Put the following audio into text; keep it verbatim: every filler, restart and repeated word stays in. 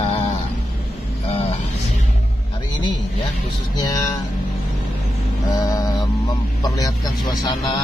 Uh, hari ini ya, khususnya uh, memperlihatkan suasana.